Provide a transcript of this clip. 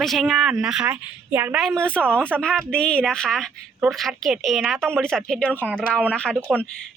ไปใช้งานนะคะ อยากได้มือสองสภาพดีนะคะ รถคัดเกรด A นะ ต้องบริษัทเพชรยนต์ของเรานะคะ ทุกคน